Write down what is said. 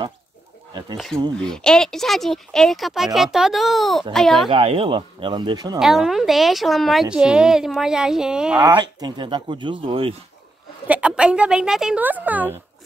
Ela tem ciúme dele. Ele, tadinho, ele é capaz que é todo... Você vai pegar ela, ela não deixa não. Ela não deixa, ela morde ele, morde a gente. Ai, tem que tentar acudir os dois. Ainda bem que nós tem duas mãos. É.